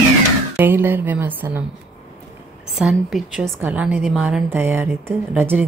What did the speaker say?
Trailer விமர்சனம். Sun pictures கலாநிதி மாறன் தயாரித்து ரஜினி.